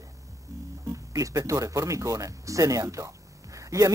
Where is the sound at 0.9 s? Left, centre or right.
Right.